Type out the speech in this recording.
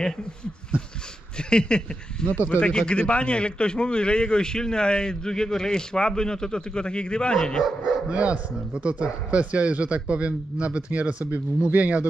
Nie? Bo No to wtedy takie gdybanie, jak ktoś mówi, że jego jest silny, a drugiego, że jest słaby, no to tylko takie gdybanie, nie? No jasne, bo to kwestia jest, że tak powiem, nawet nieraz sobie wmówienia do